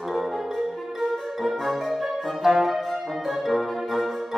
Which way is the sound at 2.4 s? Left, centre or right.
Centre.